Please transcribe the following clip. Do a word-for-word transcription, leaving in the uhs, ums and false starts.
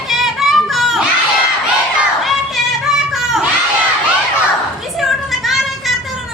ಬೇಕು, ಬೇಕೇ ಬೇಕು. ಬಿಸಿ ಊಟದ ಕಾರ್ಯಕರ್ತರನ್ನು.